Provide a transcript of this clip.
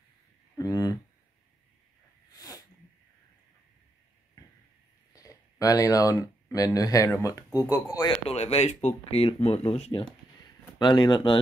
Välillä on mennyt hermot, kun koko ajan tulee Facebook-ilmoitus ja välillä taas.